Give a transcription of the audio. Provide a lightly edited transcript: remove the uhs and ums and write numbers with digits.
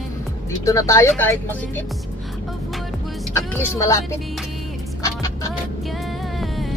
Dito na tayo kahit masikip. At least malapit.